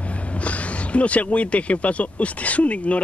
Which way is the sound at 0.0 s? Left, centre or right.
Left.